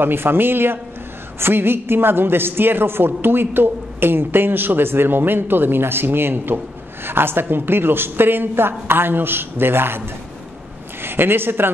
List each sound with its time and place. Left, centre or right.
0.0 s a woman's voice: right